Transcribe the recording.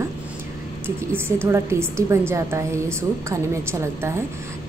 क्योंकि इससे थोड़ा टेस्टी बन जाता है ये सूप, खाने में अच्छा लगता है।